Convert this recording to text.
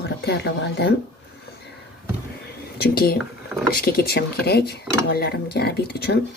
To'g'rab tayyorlab oldim. Chunki ishga ketishim kerak. Bolalarimga obed uchun.